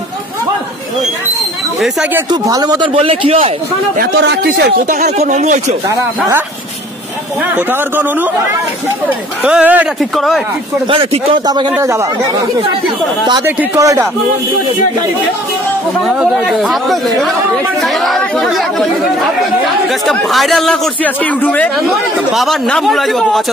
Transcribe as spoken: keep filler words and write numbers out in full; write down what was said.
এসআইকে একটু ভালো মতন বললে কি হয়? এত রাগ কিসের? কোথাকার কোন অনু হয়েছো? হ্যাঁ, কোথাকার কোন অনু? এটা ঠিক করো, এটা ঠিক করো, তারপর এখানটা যাবা। তাদের ঠিক করো এটা। আজকে ভাইরাল না করছি আজকে ইউটিউবে, বাবার নাম বলে দিব।